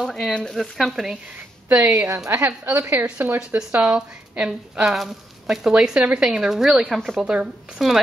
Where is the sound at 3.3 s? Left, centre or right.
Centre.